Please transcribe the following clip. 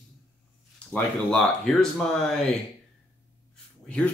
Like it a lot. Here's my